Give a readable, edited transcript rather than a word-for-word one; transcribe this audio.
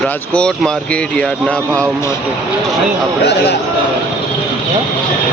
Rajkot market યાર્ડના ભાવ માટે આપણે.